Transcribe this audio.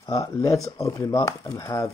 Let's open him up and have